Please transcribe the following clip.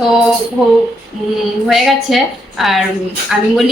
তো হয়ে গেছে। আর আমি বলি।